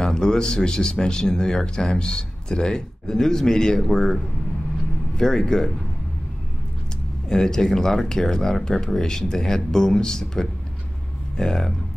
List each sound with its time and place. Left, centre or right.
0.0 s speech: centre
7.2 s speech: centre